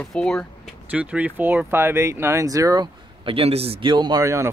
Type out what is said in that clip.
4-234-5890. Again, this is Gil Mariano.